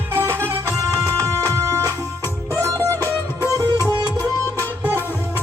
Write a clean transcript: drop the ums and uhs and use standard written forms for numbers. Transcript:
(no speech)